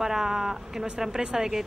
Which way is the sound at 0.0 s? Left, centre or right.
Centre.